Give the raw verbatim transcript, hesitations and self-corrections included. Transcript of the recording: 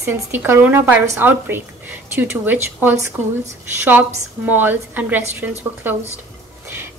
Since the coronavirus outbreak, due to which all schools, shops, malls and restaurants were closed.